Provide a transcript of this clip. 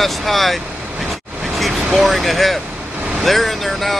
High, it keeps boring ahead. They're in there now.